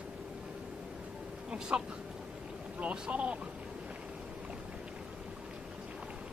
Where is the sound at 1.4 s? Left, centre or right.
Centre.